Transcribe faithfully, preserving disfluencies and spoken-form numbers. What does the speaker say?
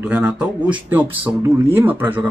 Do Renato Augusto, tem a opção do Lima para jogar.